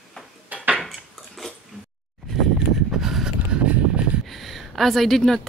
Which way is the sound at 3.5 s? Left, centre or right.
Right.